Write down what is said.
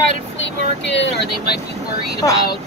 Crowded flea market, or they might be worried about.